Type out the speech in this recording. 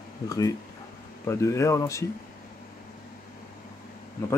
Ré. Pas de R, non, si. On n'a pas.